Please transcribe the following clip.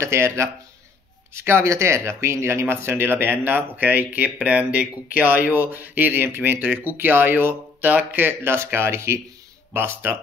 La terra. Scavi la terra, quindi l'animazione della penna, ok, che prende il cucchiaio, il riempimento del cucchiaio, tac, la scarichi, basta.